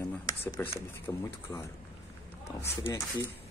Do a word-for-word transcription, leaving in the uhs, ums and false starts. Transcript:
Você percebe que fica muito claro. Então você vem aqui.